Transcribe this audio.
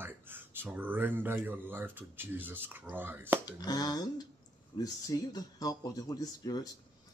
Surrender your life to Jesus Christ. Amen. And receive the help of the Holy Spirit.